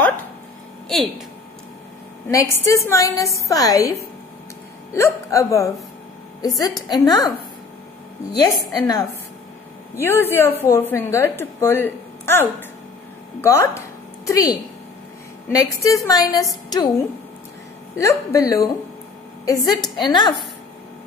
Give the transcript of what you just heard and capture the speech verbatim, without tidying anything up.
Eight. Next is minus five. Look above. Is it enough? Yes, enough. Use your forefinger to pull out. Got three. Next is minus two. Look below. Is it enough?